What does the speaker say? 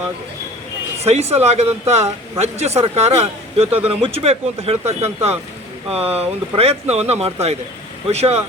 ಸಹಿಸಲಾಗದಂಥ ರಾಜ್ಯ ಸರ್ಕಾರ ಇವತ್ತು ಅದನ್ನು ಮುಚ್ಚಬೇಕು ಅಂತ ಹೇಳ್ತಕ್ಕಂಥ ಒಂದು ಪ್ರಯತ್ನವನ್ನು ಮಾಡ್ತಾ ಇದೆ. ಬಹುಶಃ.